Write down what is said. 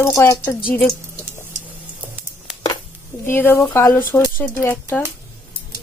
কয়েকটা জিরে দিয়ে দেবো, কালো সর্ষে দু একটা।